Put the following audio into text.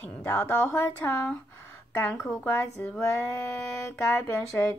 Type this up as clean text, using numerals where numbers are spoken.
听到都会唱，干苦怪滋味，改变谁。